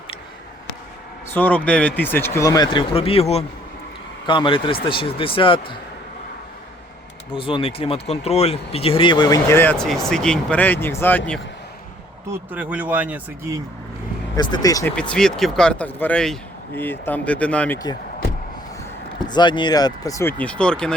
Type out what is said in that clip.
49 тисяч кілометрів пробігу, камери 360, двохзонний клімат-контроль, підігріви вентиляції сидінь передніх, задніх. Тут регулювання сидінь, естетичні підсвітки в картах дверей і там, де динаміки. Задній ряд присутні шторки.